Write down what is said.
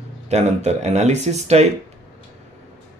त्यानंतर analysis type.